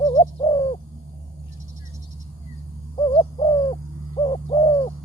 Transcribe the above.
(no speech)